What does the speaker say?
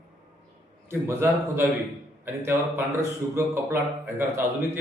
ते मजार खोदावी आणि त्यावर पांढरं शुभ्र कपडा करायचा. अजूनही ते.